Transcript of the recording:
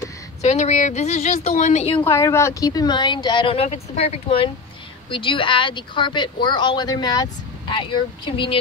So in the rear, this is just the one that you inquired about. Keep in mind, I don't know if it's the perfect one. We do add the carpet or all-weather mats at your convenience.